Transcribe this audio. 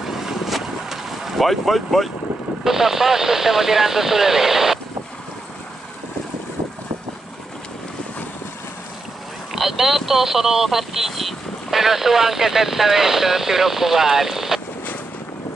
Vai, vai, vai. Tutto a posto, stiamo tirando sulle vele. Alberto, sono partiti. Sono su anche senza vento, non ti preoccupare.